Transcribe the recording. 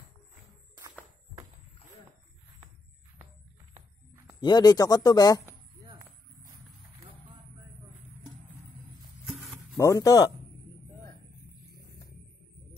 Iya dicokot tuh, Beh. Bau tuh.